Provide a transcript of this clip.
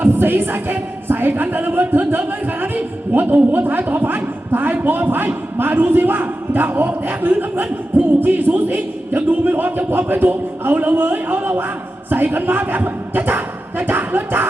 ศรีสะเกษใส่กันแต่ระเบิดเถิดเทิงเลยขณะนี้ หัวโตหัวท้ายต่อไปท้ายปลอดภัยมาดูสิว่าจะออกแดงหรือน้ำเงิน คู่ขี้สูสียังดูไม่ออกยังบอกไม่ถูกเอาละเว้ยเอาละวะใส่กันมาแบบจ้าจ้าจ้าจ้าแล้วจ้า